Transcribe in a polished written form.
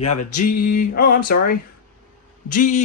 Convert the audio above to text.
You have a GE, oh, I'm sorry, GE.